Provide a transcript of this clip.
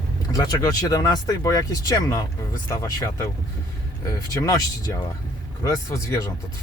Dlaczego od 17? Bo jak jest ciemno, wystawa świateł w ciemności działa. Królestwo Zwierząt.